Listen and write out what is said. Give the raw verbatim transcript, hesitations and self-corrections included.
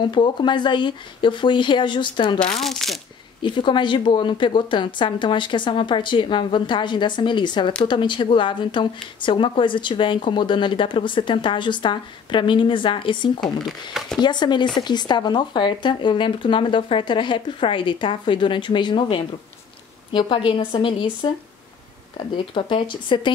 Um pouco, mas aí eu fui reajustando a alça e ficou mais de boa, não pegou tanto, sabe? Então, acho que essa é uma parte, uma vantagem dessa Melissa. Ela é totalmente regulável, então, se alguma coisa estiver incomodando ali, dá pra você tentar ajustar pra minimizar esse incômodo. E essa Melissa aqui estava na oferta, eu lembro que o nome da oferta era Happy Friday, tá? Foi durante o mês de novembro. Eu paguei nessa Melissa, cadê aqui, papete?